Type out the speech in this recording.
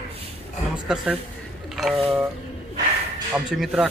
नमस्कार साहेब, आमचे मित्र.